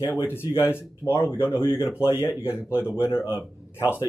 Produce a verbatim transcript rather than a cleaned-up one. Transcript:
Can't wait to see you guys tomorrow. We don't know who you're going to play yet. You guys can play the winner of Cal State.